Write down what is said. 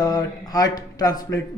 Heart transplant.